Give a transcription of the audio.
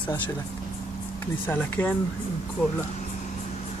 של הכניסה לקן עם כל.